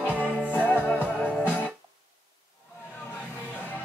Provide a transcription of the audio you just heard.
Answer.